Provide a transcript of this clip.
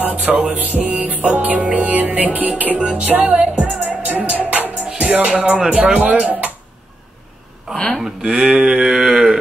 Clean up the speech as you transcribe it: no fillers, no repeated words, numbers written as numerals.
So if she ain't fucking me and Nikki, kick the Treyway. She out there hollering Treyway? I'm dead.